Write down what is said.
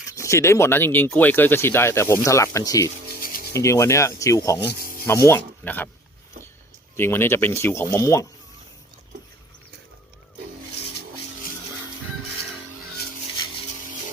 ฉีดได้หมดนะจริงๆกล้วยเกยก็ฉีดได้แต่ผมสลับกันฉีด จริงๆวันนี้คิวของมะม่วงนะครับ จริงวันนี้จะเป็นคิวของมะม่วง